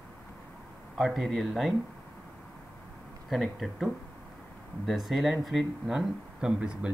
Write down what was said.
Arterial line connected to the saline fluid non-compressible.